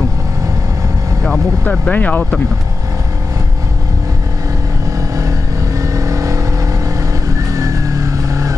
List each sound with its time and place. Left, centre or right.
1.2 s speech: centre
1.9 s speech: left
5.8 s vehicle: right